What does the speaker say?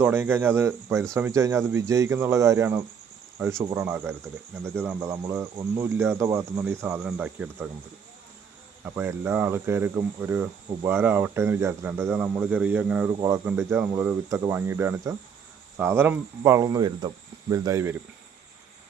തുടങ്ങിക്കഴിഞ്ഞാൽ അത് പരിശ്രമിച്ചു കഴിഞ്ഞാൽ അത് വിജയിക്കുന്നുള്ള കാര്യമാണ്. അത് ഷുവറാണ് ആ കാര്യത്തിൽ. എന്താ വെച്ചാൽ നമ്മൾ ഒന്നുമില്ലാത്ത ഭാഗത്തു നിന്നാണ് ഈ സാധനം ഉണ്ടാക്കിയെടുത്തേക്കുന്നത്. അപ്പോൾ എല്ലാ ആൾക്കാർക്കും ഒരു ഉപകാരം ആവട്ടെ എന്ന് വിചാരിച്ചിട്ട്. എന്താ വെച്ചാൽ നമ്മൾ ചെറിയ അങ്ങനെ ഒരു കുളമൊക്കെ ഉണ്ട് വെച്ചാൽ നമ്മളൊരു വിത്തൊക്കെ വാങ്ങിയിടുകയാണെന്ന് വെച്ചാൽ സാധനം വളർന്ന് വലുതായി വരും.